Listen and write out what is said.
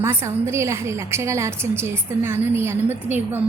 సౌందర్యలహరి లక్షగళార్చన చేస్తున్నాను, నీ అనుమతిని ఇవ్వమ్మ.